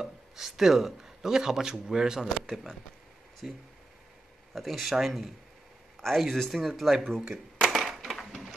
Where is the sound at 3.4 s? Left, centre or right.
Centre.